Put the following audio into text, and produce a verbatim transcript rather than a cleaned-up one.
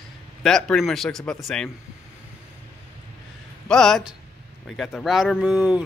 That pretty much looks about the same. But we got the router moved.